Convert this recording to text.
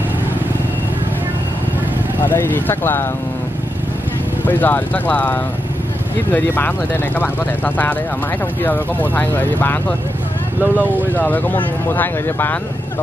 Ở đây thì chắc là bây giờ thì chắc là ít người đi bán rồi. Đây này các bạn có thể xa xa đấy, ở mãi trong kia có một hai người đi bán thôi. Lâu lâu bây giờ mới có một hai người đi bán.